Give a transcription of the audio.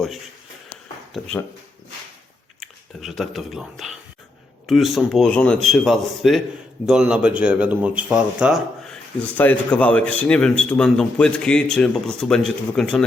Także tak to wygląda. Tu już są położone trzy warstwy. Dolna będzie, wiadomo, czwarta. I zostaje tu kawałek. Jeszcze nie wiem, czy tu będą płytki, czy po prostu będzie to wykończone.